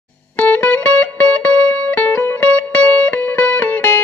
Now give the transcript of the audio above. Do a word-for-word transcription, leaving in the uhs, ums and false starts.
(no speech)